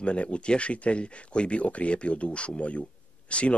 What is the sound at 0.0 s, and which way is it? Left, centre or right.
Speech, left.